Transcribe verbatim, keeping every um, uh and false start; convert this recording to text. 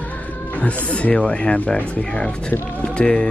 Let's see what handbags we have today.